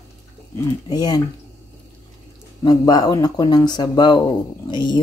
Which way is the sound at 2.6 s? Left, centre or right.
Centre.